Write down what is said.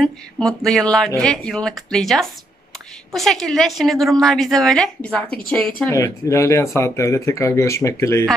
Mutlu yıllar diye yılını kutlayacağız. Bu şekilde şimdi durumlar bizde böyle. Biz artık içeri geçelim mi? Evet, ilerleyen saatlerde tekrar görüşmek dileğiyle.